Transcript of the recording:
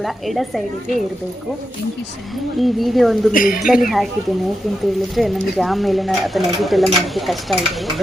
ಎಡ ಸೈಡಿಗೆ ಇರಬೇಕು. ಈ ವಿಡಿಯೋ ಒಂದು ಮಿಡ್ಲಲ್ಲಿ ಹಾಕಿದ್ದೇನೆ, ಏಕೆಂತ ಹೇಳಿದರೆ ನಮಗೆ ಆಮೇಲೆ ಅದನ್ನು ಎಡಿಟ್ ಎಲ್ಲ ಮಾಡೋಕ್ಕೆ ಕಷ್ಟ ಆಯಿತು.